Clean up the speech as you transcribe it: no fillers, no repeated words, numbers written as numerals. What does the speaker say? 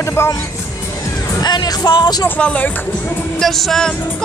De ban. In ieder geval alsnog wel leuk. Dus.